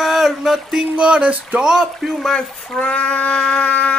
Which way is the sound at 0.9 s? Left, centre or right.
Right.